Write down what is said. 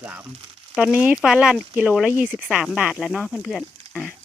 ตอนนี้ฟ้าลั่นกิโลละ23 บาทแล้วเนาะเพื่อนๆอ่ะ